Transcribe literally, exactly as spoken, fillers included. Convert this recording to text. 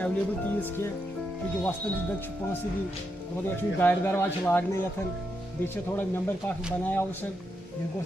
Available تیٖژ کینٛہہ، چوٗنٛکہِ وۄستَن تہِ چھِ پونٛسہٕ دِنۍ، البتہ یَتھ چھُ دارِ دروازٕ چھِ لاگنَے یَتھَن، بیٚیہِ چھِ تھوڑا مٮ۪مبر اکھ بَنایاو سا یہِ گوٚژھ۔